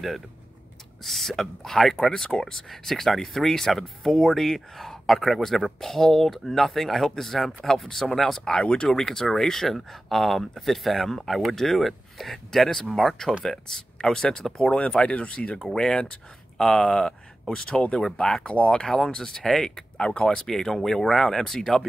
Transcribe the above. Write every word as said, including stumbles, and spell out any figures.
Uh, high credit scores, six ninety-three, seven forty. Our credit was never pulled, nothing. I hope this is helpful to someone else. I would do a reconsideration. Um, FitFem, I would do it. Dennis Markovitz. I was sent to the portal invite to receive a grant. Uh, I was told they were backlog. How long does this take? I would call S B A. Don't wait around. M C W.